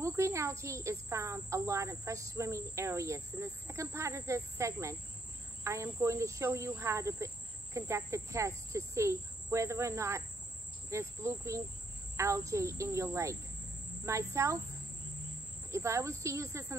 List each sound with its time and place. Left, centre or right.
0.0 s speech: centre
15.7 s speech: centre